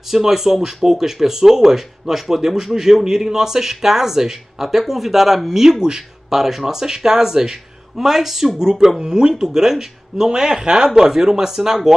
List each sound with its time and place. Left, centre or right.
0.1 s speech: centre